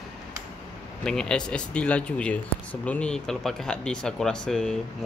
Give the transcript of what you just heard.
Dengan SSD laju je. Sebelum ni kalau pakai hard disk aku rasa.